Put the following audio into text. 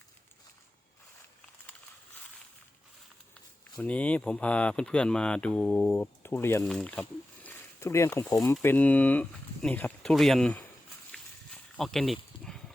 วันนี้ผมพาเพื่อนๆมาดูทุเรียนครับ ทุเรียนของผมเป็น นี่ครับ ทุเรียน ออร์แกนิก